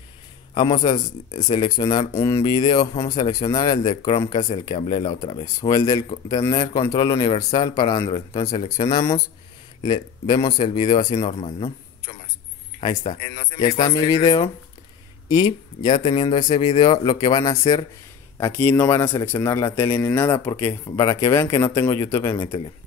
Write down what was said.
Vamos a seleccionar un video, vamos a seleccionar el de Chromecast, el que hablé la otra vez, o el del tener control universal para Android. Entonces seleccionamos, vemos el video así normal, ¿no? Mucho más. Ahí está. Ya está mi video. Y ya teniendo ese video, lo que van a hacer, aquí no van a seleccionar la tele ni nada, porque para que vean que no tengo YouTube en mi tele.